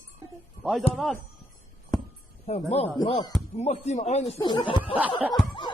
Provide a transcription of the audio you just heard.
Hayda lan. Tamam, mal, mal. Bu mak değil mi? Aynı şey.